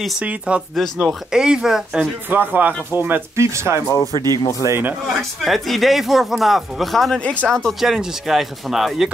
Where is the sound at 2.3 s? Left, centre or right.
Right.